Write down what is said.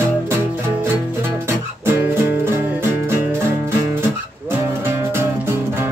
(no speech)